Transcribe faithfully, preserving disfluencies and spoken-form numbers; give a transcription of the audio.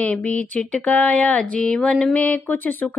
भी छिटकाया, जीवन में कुछ सुख।